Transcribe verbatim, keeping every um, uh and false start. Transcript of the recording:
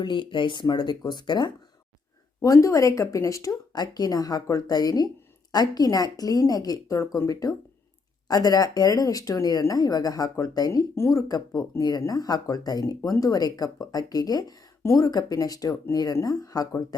Rice ಮಾಡೋದಕ್ಕೋಸ್ಕರ ಒಂದೂವರೆ ಕಪ್ಪಿನಷ್ಟು ಅಕ್ಕಿನ ಹಾಕ್ಕೊಳ್ತಾ ಇದ್ದೀನಿ. ಅಕ್ಕಿನ ಕ್ಲೀನಾಗಿ ತೊಳ್ಕೊಂಬಿಟ್ಟು ಅದರ ಎರಡರಷ್ಟು ನೀರನ್ನು ಇವಾಗ ಹಾಕ್ಕೊಳ್ತಾ ಇದ್ದೀನಿ. ಮೂರು ಕಪ್ಪು ನೀರನ್ನು ಹಾಕ್ಕೊಳ್ತಾ ಇದ್ದೀನಿ. ಒಂದೂವರೆ ಕಪ್ ಅಕ್ಕಿಗೆ ಮೂರು ಕಪ್ಪಿನಷ್ಟು ನೀರನ್ನು ಹಾಕ್ಕೊಳ್ತಾ.